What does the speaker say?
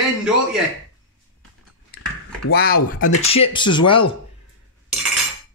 End, don't you? Wow, and the chips as well.